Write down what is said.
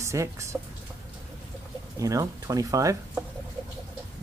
You know, 25.